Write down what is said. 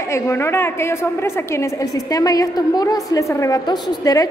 En honor a aquellos hombres a quienes el sistema y estos muros les arrebató sus derechos.